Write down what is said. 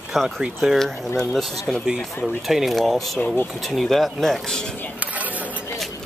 Concrete there, and then this is going to be for the retaining wall, so we'll continue that next.